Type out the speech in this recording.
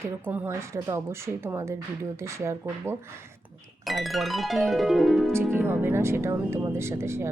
কীরকম হয় সেটা তো অবশ্যই তোমাদের ভিডিওতে শেয়ার করব। আর বরবটি হচ্ছে কি হবে না সেটাও আমি তোমাদের সাথে শেয়ার।